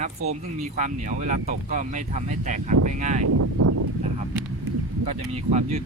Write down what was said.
โฟมซึ่งมีความเหนียวเวลาตกก็ไม่ทำให้แตกหักได้ง่าย นะครับ ก็จะมีความยืด